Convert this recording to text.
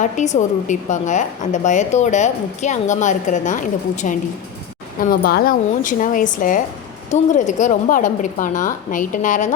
பாட்டி சோறு ஊட்டியிருப்பாங்க. அந்த பயத்தோட முக்கிய அங்கமாக இருக்கிறது தான் இந்த பூச்சாண்டி. நம்ம பாலாவும் சின்ன வயசில் தூங்குறதுக்கு ரொம்ப அடம் பிடிப்பானா. நைட்டு நேரம் தான்.